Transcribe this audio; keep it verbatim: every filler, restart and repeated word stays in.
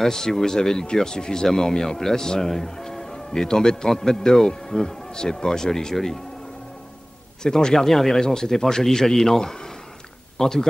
Si vous avez le cœur suffisamment mis en place. Ouais, ouais. Il est tombé de trente mètres de haut. Hum. C'est pas joli, joli. Cet ange gardien avait raison, c'était pas joli, joli, non. En tout cas,